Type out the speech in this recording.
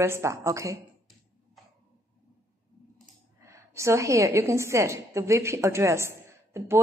Rasba, okay? So here you can set the VP address, the